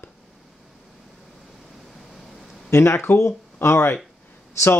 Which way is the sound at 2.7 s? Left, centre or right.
Left.